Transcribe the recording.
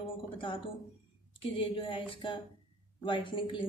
लोगों को बता दूं कि ये जो है इसका वाइटनिंग।